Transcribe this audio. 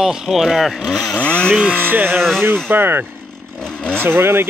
On our new shed, our new barn. So we're gonna